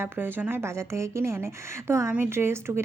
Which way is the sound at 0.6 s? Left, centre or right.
Right.